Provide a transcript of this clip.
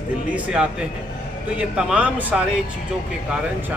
दिल्ली से आते हैं। तो ये तमाम सारे चीज़ों के कारण।